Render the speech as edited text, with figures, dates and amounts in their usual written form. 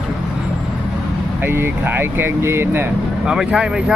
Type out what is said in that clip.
ไอ้ขายแกงเย็นเนี่ย อ๋อไม่ใช่ไม่ใช่